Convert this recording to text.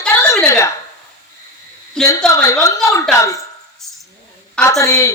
కనులు వినగా ఎంతో వైభవంగా ఉంటావి. అతని.